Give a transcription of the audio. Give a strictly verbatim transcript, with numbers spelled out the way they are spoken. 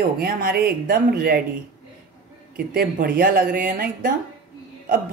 हो गए हमारे एकदम रेडी। कितने बढ़िया लग रहे हैं ना एकदम। अब।